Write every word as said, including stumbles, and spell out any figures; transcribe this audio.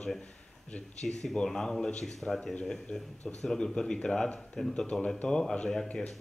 Že, že či si bol na nule, či v strate, že, že to si robil prvýkrát ten, toto leto a že aké